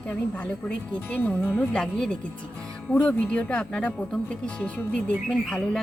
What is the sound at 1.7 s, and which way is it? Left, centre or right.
Speech, centre.